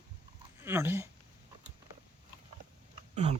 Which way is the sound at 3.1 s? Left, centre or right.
Right.